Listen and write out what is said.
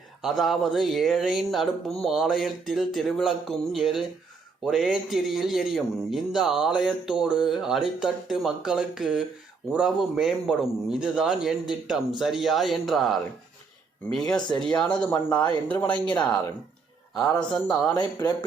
அதாவது ஏழையின் அடுப்பும் ஆலயத்தில் திருவிளக்கும் ஒரே திரியில் எரியும். இந்த ஆலயத்தோடு அடித்தட்டு மக்களுக்கு உறவு மேம்படும். இதுதான் என் திட்டம், சரியா என்றார். மிக சரியானது மன்னா என்று வணங்கினார். அரசன் ஆணை.